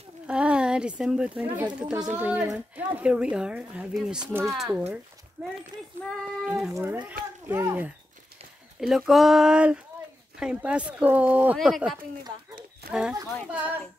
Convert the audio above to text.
Hi, December 25, 2021. Here we are having a small tour Merry Christmas! In our area. Hello, Col! May Pasko! Wala nagtaping mi ba? Ha?